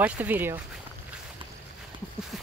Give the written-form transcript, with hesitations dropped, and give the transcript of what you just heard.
Watch the video.